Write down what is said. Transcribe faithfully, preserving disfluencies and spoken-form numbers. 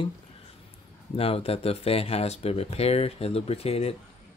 Now that the fan has been repaired and lubricated.